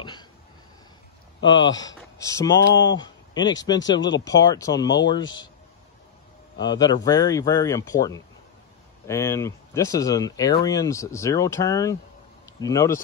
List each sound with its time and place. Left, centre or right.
0.0 s hiccup: centre
1.4 s speech: centre
1.7 s a man's voice: left
2.1 s speech: centre
5.2 s a man's voice: left
6.6 s speech: centre